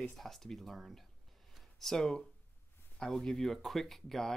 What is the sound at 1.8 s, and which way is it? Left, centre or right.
Speech, centre.